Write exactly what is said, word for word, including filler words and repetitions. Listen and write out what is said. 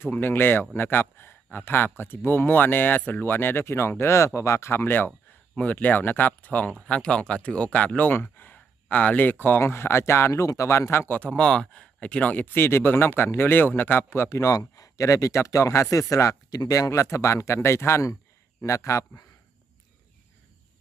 ทุ่มหนึ่งแล้วนะครับอ่าภาพก็สิมั่วๆแน่สลัวแน่เด้อพี่น้องเด้อเพราะว่าค่ำแล้วมืดแล้วนะครับช่องทางช่องก็ถือโอกาสลง อ่าเลขของอาจารย์ลุงตะวันทางกทมให้พี่น้อง FC ได้เบิ่งนำกันเร็วๆนะครับเพื่อพี่น้องจะได้ไปจับจองหาซื้อสลากกินแบ่งรัฐบาลกันได้ท่านนะครับ